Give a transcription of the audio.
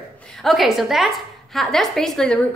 Okay, so that's basically the root.